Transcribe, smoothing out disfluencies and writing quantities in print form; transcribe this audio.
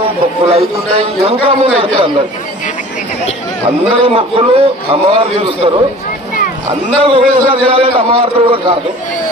మొక్కులు అవుతుంటాయి, వెనక ముందు అయితే అందరికి అందరి మొక్కులు అమ్మవారు తీరుస్తారు. అందరూ ఒకేసారి చేయాలంటే అమ్మవారితో కూడా కాదు.